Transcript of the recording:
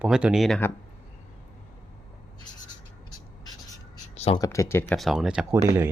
ผมให้ตัวนี้นะครับ2กับ7 7กับ2นะจับคู่ได้เลย